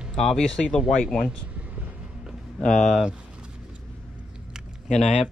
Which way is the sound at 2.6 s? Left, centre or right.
Centre.